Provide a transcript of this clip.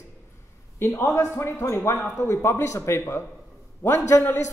In August 2021, after we published a paper, one journalist